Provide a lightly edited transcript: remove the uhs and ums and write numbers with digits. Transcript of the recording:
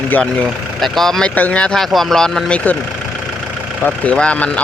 หย่อนอยู่ แต่ก็ไม่ตึงนะถ้าความร้อนมันไม่ขึ้น ก็ถือว่ามัน